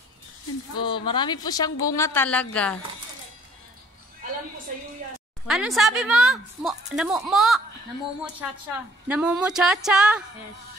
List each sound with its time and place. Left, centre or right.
0.7 s speech: centre
5.5 s a woman's voice: centre
9.0 s a woman's voice: centre